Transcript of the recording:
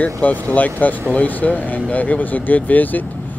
Here close to Lake Tuscaloosa, and it was a good visit.